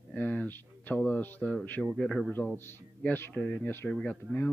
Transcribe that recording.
And she told us that she will get her results yesterday, and yesterday we got the news.